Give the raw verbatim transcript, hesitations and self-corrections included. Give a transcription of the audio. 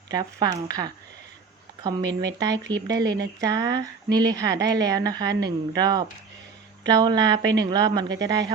รับฟังค่ะ คอมเมนต์ไว้ใต้คลิปได้เลยนะจ๊ะ นี่เลยค่ะได้แล้วนะคะหนึ่งรอบ เราลาไปหนึ่งรอบมันก็จะได้เท่า